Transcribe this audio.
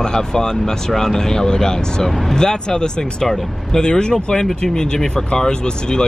To have fun, mess around, and hang out with the guys. So that's how this thing started. Now, the original plan between me and Jimmy for cars was to do